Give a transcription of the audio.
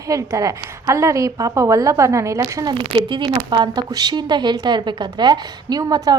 ಹೇಳ್ತಾರೆ. ಅಲ್ಲ ರೀ, ಪಾಪ ವಲ್ಲಭ ನಾನು ಎಲೆಕ್ಷನಲ್ಲಿ ಗೆದ್ದಿದ್ದೀನಪ್ಪ ಅಂತ ಖುಷಿಯಿಂದ ಹೇಳ್ತಾ ಇರಬೇಕಾದ್ರೆ ನೀವು ಮಾತ್ರ.